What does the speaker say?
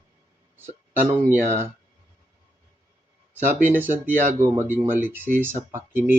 Tanong niya, sabi ni Santiago, maging maliksi sa pakinig.